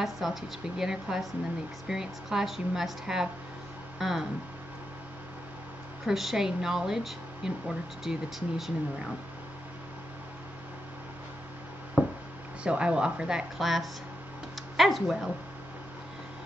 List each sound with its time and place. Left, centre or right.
0.0 s speech: centre
6.0 s speech: centre
12.0 s a sound: right
12.6 s a woman's voice: centre